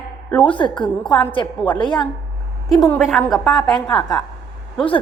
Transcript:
รู้สึกถึงความเจ็บปวดหรือยัง ที่มึงไปทำกับป้าแปลงผักอะรู้สึก